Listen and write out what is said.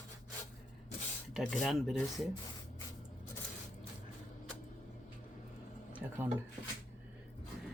এটা ঘ্রাণ বেরোয়েছে। এখন।